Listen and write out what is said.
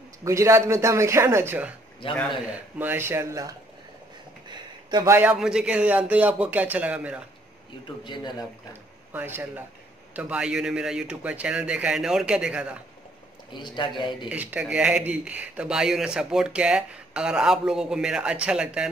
गुजरात में તમે ક્યાં છો? जामनगर। माशाल्लाह। तो भाई आप मुझे कैसे जानते हो, आपको क्या अच्छा लगा मेरा? यूट्यूब चैनल आपका। माशाल्लाह। तो भाइयों ने मेरा यूट्यूब का चैनल देखा है ना, और क्या देखा था? इंस्टा की आईडी। इंस्टा की आईडी। तो भाइयों ने सपोर्ट किया है। अगर आप लोगों को मेरा अच्छा लगता है।